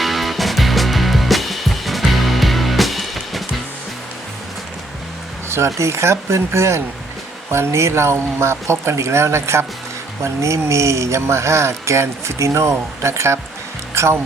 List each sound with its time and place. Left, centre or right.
0.0 s music: centre
5.5 s speech: right
13.9 s music: right